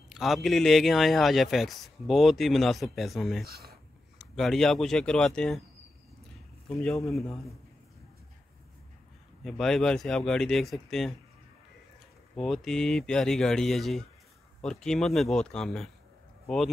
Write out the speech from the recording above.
आपके लिए लेके आए हैं आज FX, बहुत ही मुनासिब पैसों में। गाड़ी आपको चेक करवाते हैं, तुम जाओ मैं बता रहा हूँ। ये बाहर बाहर से आप गाड़ी देख सकते हैं, बहुत ही प्यारी गाड़ी है जी और कीमत में बहुत कम है, बहुत।